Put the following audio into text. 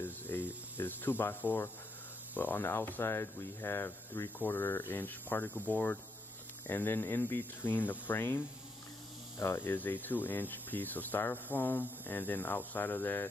Is 2x4, but on the outside we have 3/4 inch particleboard, and then in between the frame is a 2-inch piece of styrofoam, and then outside of that